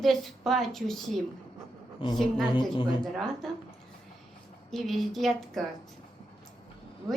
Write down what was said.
Де спать усім. 17 квадратов и везде отказ.